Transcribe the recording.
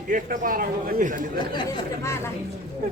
Taste पाहायला लागलो कशी झाली तर.